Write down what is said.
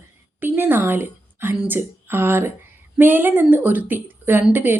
പിന്നെ 4, 5, 6. മേലെ നിന്ന് ഒരുത്തി രണ്ടുപേർ.